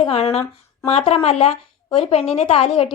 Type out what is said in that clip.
കാണണം. മാത്രമല്ല, ഒരു പെണ്ണിനെ താലി കെട്ടി.